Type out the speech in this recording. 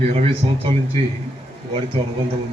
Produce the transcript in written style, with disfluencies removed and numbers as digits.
20 సంవత్సరాల నుంచి వారితో అనుబంధం ఉంది.